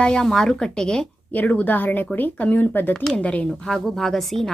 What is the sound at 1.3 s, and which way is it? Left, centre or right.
Speech, left.